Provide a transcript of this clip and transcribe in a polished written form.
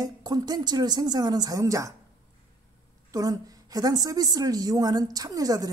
콘텐츠를 생성하는 사용자 또는 해당 서비스를 이용하는 참여자들의.